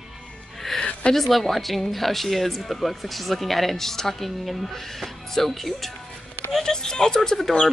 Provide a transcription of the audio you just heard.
I just love watching how she is with the books. Like, she's looking at it and she's talking and so cute. Yeah, just all sorts of adorbs.